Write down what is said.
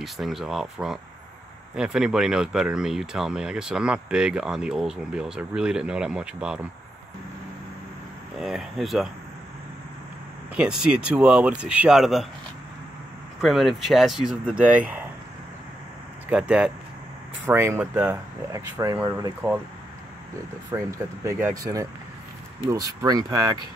These things are out front. And if anybody knows better than me, you tell me. Like I said, I'm not big on the Oldsmobiles. I really didn't know that much about them. Yeah, there's a... Can't see it too well, but it's a shot of the primitive chassis of the day. It's got that frame with the X-frame, whatever they call it. The frame's got the big X in it. Little spring pack.